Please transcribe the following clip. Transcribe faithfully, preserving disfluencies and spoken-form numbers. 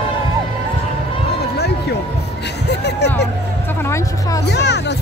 Oh, wat leuk joh. Nou, toch een handje gehad. Ja, dat.